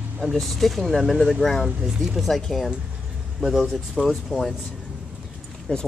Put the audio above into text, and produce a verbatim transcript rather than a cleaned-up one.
I'm just sticking them into the ground as deep as I can with those exposed points. There's